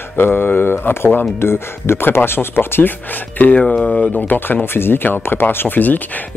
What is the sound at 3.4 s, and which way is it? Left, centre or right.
Speech, left.